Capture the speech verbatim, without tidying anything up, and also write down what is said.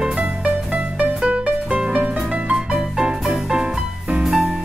(no speech)